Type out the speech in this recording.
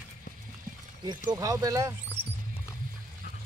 એક તો ખાઓ પેલા.